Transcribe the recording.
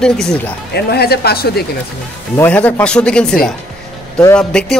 কিনছিলা? 9500 দিয়ে কিনেছিল। 9500 দিয়ে কিনছিলা। তো দেখতেই।